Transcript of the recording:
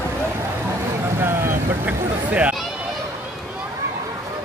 ನನ್ನ ಬಟ್ಟೆ ಕೊಡಿಸ್ತೀಯ?